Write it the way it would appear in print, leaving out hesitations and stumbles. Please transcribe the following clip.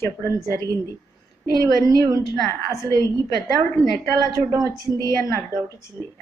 చెప్పడం జరిగింది. నేను ఇవన్నీ వింటున్నా, అసలు ఈ పెద్ద ఆవిడకి నెట్ ఎలా చూడడం వచ్చింది అని నాకు డౌట్ వచ్చింది.